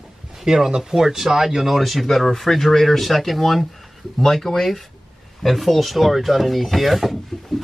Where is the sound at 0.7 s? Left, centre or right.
Centre.